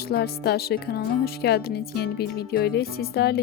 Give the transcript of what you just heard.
Star İşığı kanalına hoş geldiniz. Yeni bir video ile sizlerle.